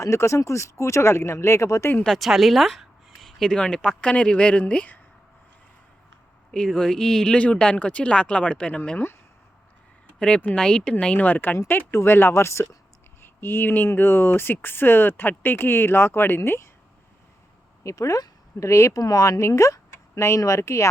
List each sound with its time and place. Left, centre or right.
0.0 s speech: left
2.0 s a woman's voice: centre
3.5 s speech: centre
6.5 s speech: centre
10.2 s speech: centre
11.2 s speech: left
13.2 s speech: left
17.8 s speech: left
18.9 s speech: left
19.4 s speech: left